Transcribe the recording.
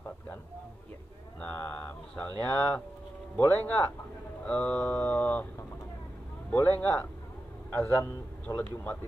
Kan? Iya. Nah, misalnya boleh nggak azan sholat Jumat.